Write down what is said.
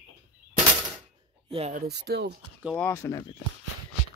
Yeah, it'll still go off and everything.